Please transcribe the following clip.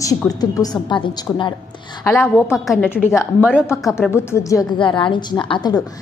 గుర్తింపు సంపాదించుకున్నాడు. అలా ఓ పక్క నటుడిగా, మరో పక్క ప్రభుత్వోద్యోగిగా రాణించిన అతడు.